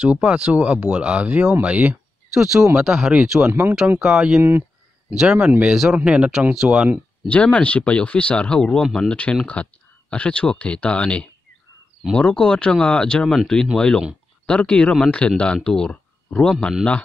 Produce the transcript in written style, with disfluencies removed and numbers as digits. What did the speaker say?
Chu pa chu a bual a viau mai. Chu chu Mata Hari chuan hmang tangkaiin German Major hnen atang chuan German sipai officer ho ruahmanna thenkhat a hre chhuak thei ta a ni. Morocco atanga German tuihnuai lawng Turkey ram an thlen dan tur ruahmanna.